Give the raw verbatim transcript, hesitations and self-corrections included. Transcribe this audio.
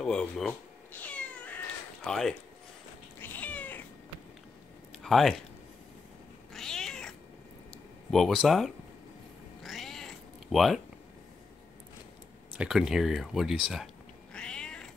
Hello, Moo. Hi. Hi. What was that? What? I couldn't hear you. What did you say?